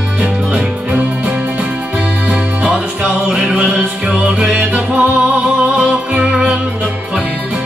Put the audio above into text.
It like dew. Oh, the scout it was cured with the poker and the putty.